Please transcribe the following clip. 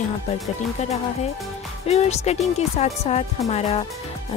यहाँ पर कटिंग कर रहा है। व्यूअर्स, कटिंग के साथ साथ हमारा